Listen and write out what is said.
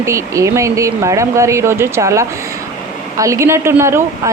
ఏమైంది మేడం గారు ఈరోజు చాలా అలిగినట్టున్నారు.